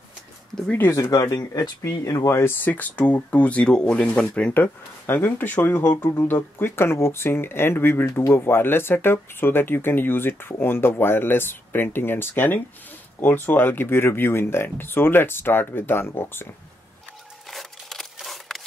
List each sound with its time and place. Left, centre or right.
0.7 s speech: left
0.9 s speech: left
2.6 s speech: left
4.6 s speech: left
17.5 s a sound: centre